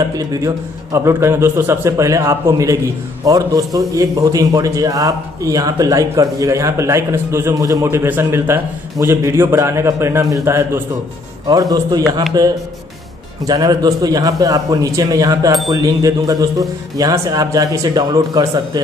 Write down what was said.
आपके लिए video upload करेंगे दोस्तों सबसे पहले आपको मिलेगी। और दोस्तों एक बहुत ही इंपॉर्टेंट चीज़ है, आप यहाँ पे लाइक कर दीजिएगा। यहाँ पे लाइक करने से दोस्तों मुझे मोटिवेशन मिलता है, मुझे वीडियो बनाने का प्रेरणा मिलता है दोस्तों। और दोस्तों यहाँ पे जाने वाले दोस्तों यहाँ पे आपको नीचे में यहाँ पे आपको लिंक दे दूंगा दोस्तों, यहाँ से आप जाके इसे डाउनलोड कर सकते हैं।